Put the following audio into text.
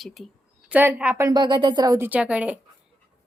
ती. चल, आपण बघतच राहू तिच्याकडे.